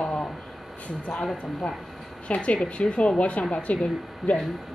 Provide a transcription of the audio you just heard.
复杂的怎么办？像这个，比如说我想把这个人。